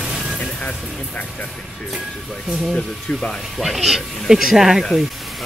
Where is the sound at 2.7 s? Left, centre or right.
Centre.